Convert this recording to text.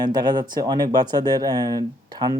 দেখা যাচ্ছে অনেক বাচ্চাদের ঠান্ডা।